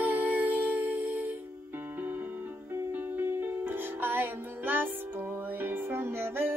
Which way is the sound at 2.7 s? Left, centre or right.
Right.